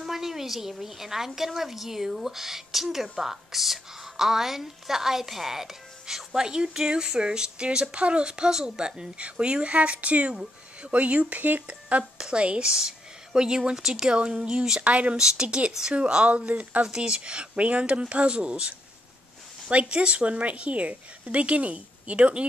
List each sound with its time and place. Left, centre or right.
0.0 s a woman's voice: centre; by 11.6 s right
12.2 s speech: right
14.1 s a woman's voice: right
15.1 s a woman's voice: centre